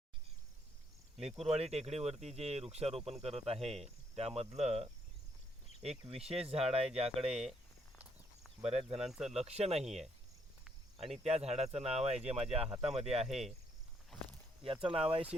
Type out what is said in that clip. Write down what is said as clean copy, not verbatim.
लेकुरवाडी टेकडीवरती जे वृक्षारोपण करत आहे त्यामधलं एक विशेष झाड आहे ज्याकडे बऱ्याच जणांचं लक्ष नाही आहे आणि त्या झाडाचं नाव आहे, जे माझ्या हातामध्ये आहे, याचं नाव आहे.